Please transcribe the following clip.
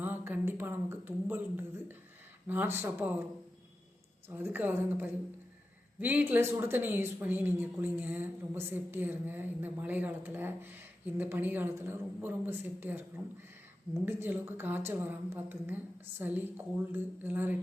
கண்டிப்பாக நமக்கு தும்பல்ன்றது நான் ஸ்டாப்பாக வரும். ஸோ அதுக்காக தான் இந்த பதிவு. வீட்டில் சுடு தண்ணி யூஸ் பண்ணி நீங்கள் குளிங்க, ரொம்ப சேஃப்டியாக இருங்க. இந்த மழை காலத்தில், இந்த பனி காலத்தில் ரொம்ப ரொம்ப சேஃப்டியாக இருக்கணும். முடிஞ்ச அளவுக்கு காய்ச்சல் வராமல் பார்த்துங்க. சளி, கோல்டு இதெல்லாம்.